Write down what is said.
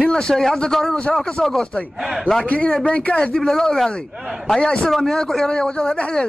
Nin la sheegay hadda ka hor inuu Shabaab ka soo goostay, laakiin inay been ka ahayd dib laga ogaaday, ayaa isagoo miino ku xiraya waddada dhexdeeda.